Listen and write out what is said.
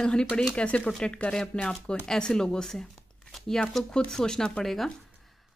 लगानी पड़ेगी कैसे प्रोटेक्ट करें अपने आप को ऐसे लोगों से, ये आपको खुद सोचना पड़ेगा।